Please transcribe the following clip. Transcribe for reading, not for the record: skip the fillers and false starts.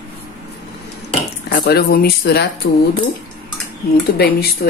Agora eu vou misturar tudo, muito bem misturado.